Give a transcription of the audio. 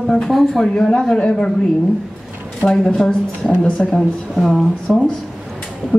Perform for you another evergreen, like the first and the second songs.